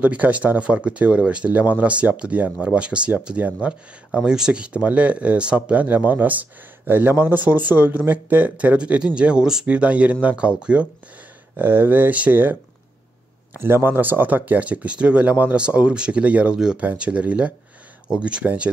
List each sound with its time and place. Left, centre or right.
0.0 s speech: right
11.5 s speech: right